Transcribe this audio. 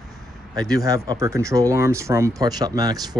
I do have upper control arms from Parts Shop Max.